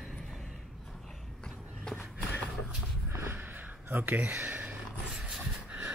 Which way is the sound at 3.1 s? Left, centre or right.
Right.